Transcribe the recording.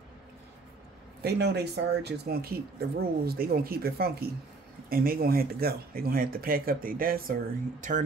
They know they Sarge is going to keep the rules. They going to keep it funky. And they going to have to go. They going to have to pack up their desk or turn.